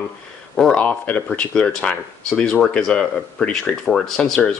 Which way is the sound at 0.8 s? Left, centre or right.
Centre.